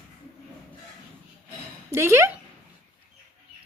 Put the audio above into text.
দেখি।